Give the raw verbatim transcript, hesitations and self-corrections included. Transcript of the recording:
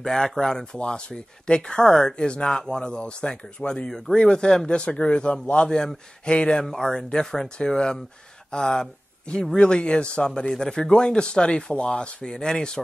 Background in philosophy, Descartes is not one of those thinkers. Whether you agree with him, disagree with him, love him, hate him, are indifferent to him, um, he really is somebody that if you're going to study philosophy in any sort